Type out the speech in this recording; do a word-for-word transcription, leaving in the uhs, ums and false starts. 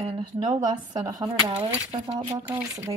No less than a hundred dollars for belt buckles. They